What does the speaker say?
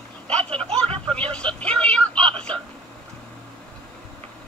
That's an order from your superior officer.